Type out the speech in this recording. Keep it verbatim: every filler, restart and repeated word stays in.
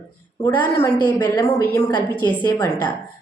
గుడాన్నం అంటే బెల్లము బియ్యం కలిపి చేసే వంట.